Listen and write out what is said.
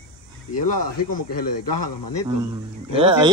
Y él así como que se le desgajan las manitos. Ahí.